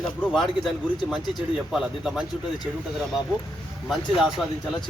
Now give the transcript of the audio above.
వాడికి దాని గురించి మంచి చెడు చెప్పాలా. దీంట్లో మంచి ఉంటుంది, చెడు ఉంటుంది రా బాబు, మంచిది ఆస్వాదించాలా.